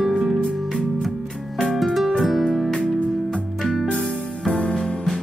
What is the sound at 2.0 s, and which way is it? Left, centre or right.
Music, centre.